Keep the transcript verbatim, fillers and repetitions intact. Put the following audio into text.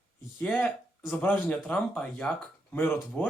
Є зображення Трампа як миротворця.